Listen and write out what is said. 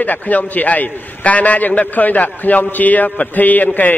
ថាខ្ញុំជាអីកាលណាយើងនឹកឃើញថាខ្ញុំជាប្រធានគេ។